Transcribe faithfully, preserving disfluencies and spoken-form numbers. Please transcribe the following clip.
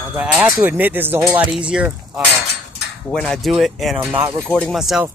All right, I have to admit this is a whole lot easier uh, when I do it and I'm not recording myself.